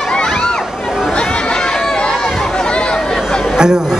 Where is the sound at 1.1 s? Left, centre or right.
Left.